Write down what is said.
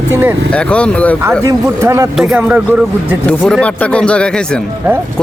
চিনেন? এখন আজিমপুর থানার থেকে আমরা গরু খুঁজছি। দুপুরে ভাতটা কোন জায়গায় খাইছেন? হ্যাঁ?